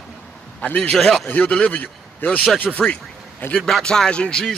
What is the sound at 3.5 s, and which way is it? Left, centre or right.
Speech, centre.